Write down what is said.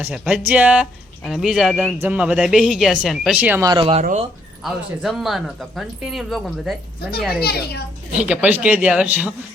છે ભજીયા અને બીજા જમવા બધા બેસી ગયા છે અને પછી અમારો વારો આવશે જમવાનો. તો કન્ટિન્યુ બ્લોગમાં બધા બન્યા રહેજો. કે પછી કહી દે આવશો.